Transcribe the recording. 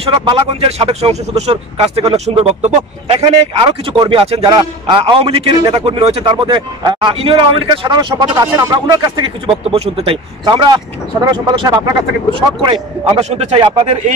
বিশ্বনাথ বালাগঞ্জের সাবেক সংসদ সদস্যের কাছ থেকে অনেক সুন্দর বক্তব্য। এখানে আরো কিছু কর্মী আছেন যারা আওয়ামী লীগের নেতাকর্মী রয়েছেন, তার মধ্যে ইউনিয়ন আওয়ামী লীগের সাধারণ সম্পাদক আছেন, আমরা ওনার কাছ থেকে কিছু বক্তব্য শুনতে চাই। তো আমরা সাধারণ সম্পাদক সাহেব, আপনার কাছ থেকে শর্ট করে আমরা শুনতে চাই আপনাদের এই